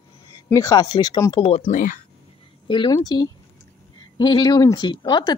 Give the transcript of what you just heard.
Меха слишком плотные. Илюнтий. Илюнтий. Вот и